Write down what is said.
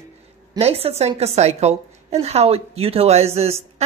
Neis-Sotsenko cycle and how it utilizes